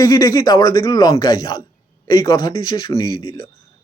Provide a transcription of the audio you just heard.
দেখি দেখি, তারপরে দেখল লঙ্কায় ঝাল। এই কথাটি সে শুনিয়ে দিল।